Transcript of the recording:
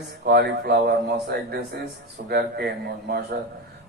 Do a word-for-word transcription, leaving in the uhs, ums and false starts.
Cauliflower mosaic disease, sugarcane.